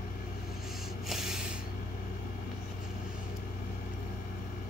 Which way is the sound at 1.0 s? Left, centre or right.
Centre.